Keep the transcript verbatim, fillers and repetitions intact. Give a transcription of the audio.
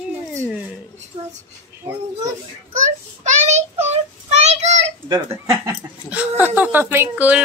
Mommy cool.